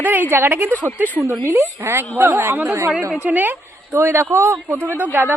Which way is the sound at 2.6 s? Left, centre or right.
Right.